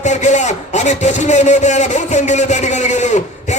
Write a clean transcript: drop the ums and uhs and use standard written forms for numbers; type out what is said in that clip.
तारखेला आम्ही तहसीलदार महोदयाला बहुसंख्येने त्या ठिकाणी गेलो. त्या.